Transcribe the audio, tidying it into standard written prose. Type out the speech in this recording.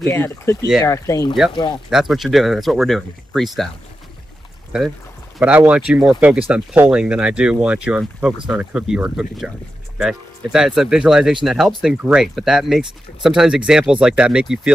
Yeah, the cookie jar thing. Yep. Yeah. That's what you're doing. That's what we're doing. Freestyle. Okay? But I want you more focused on pulling than I do want you on focused on a cookie or a cookie jar. Okay? If that's a visualization that helps, then great. But that makes, sometimes examples like that make you feel